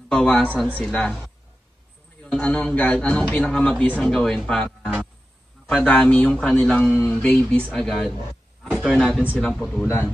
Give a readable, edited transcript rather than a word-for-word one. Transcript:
Bawasan sila. So ngayon, anong pinakamabisang gawin para mapadami yung kanilang babies agad after natin silang putulan?